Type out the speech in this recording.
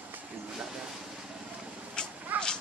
គេមកដាក់ដែរ។